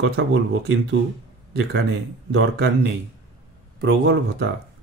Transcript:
কথা বলবো, কিন্তু যেখানে দরকার নেই প্রগল্ভতা।